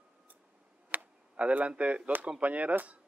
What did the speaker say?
Adelante, dos compañeras.